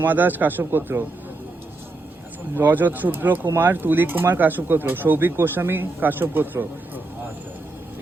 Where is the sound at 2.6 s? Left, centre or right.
Right.